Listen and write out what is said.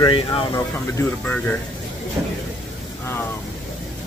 I don't know if I'm gonna do the burger.